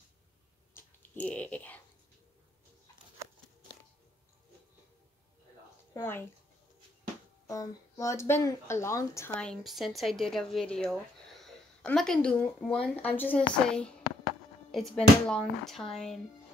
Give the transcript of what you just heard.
Yeah. Why? Well, it's been a long time since I did a video. I'm not gonna do one. I'm just gonna say it's been a long time.